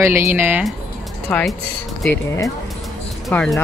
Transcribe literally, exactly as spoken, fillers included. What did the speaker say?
Böyle yine tight deri, parlak.